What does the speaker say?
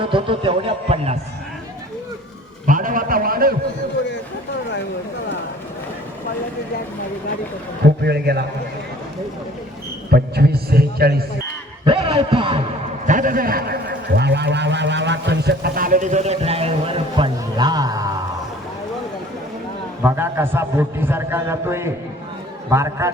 होतो तेवढ्यात 50. वाढव आता, वाढव. खूप वेळ गेला. 25-46. हो, रायफल. जा, जा, जा. वा वा वा वा वा वा. कलशत आलेली जोडी. ड्रायव्हर पडला. बघा कसा बोटीसारखा जातोय बारका.